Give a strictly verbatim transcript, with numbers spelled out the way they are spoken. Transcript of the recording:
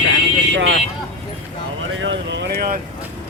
Another shot.